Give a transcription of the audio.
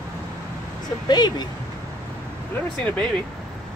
It's a baby. I've never seen a baby.